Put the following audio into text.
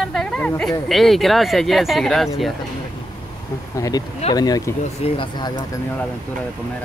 Ey, gracias, Jessy, gracias. Angelito, que ha venido aquí. Yo sí, gracias a Dios he tenido la aventura de comer.